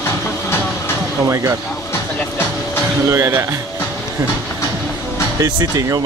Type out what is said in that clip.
Oh my god. Look at that. He's sitting. Oh.